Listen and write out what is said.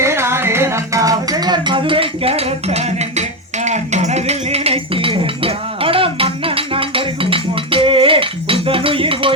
நானே நன்னா. மதுரை கரத்தான் என்று நான் மனதில் நினைத்திருந்தேன். அட மன்னன் நான் வருகும் முன்னே உந்தன் உயிர்.